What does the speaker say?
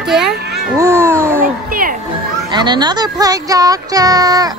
There. Ooh. Right there. And another Plague Doctor.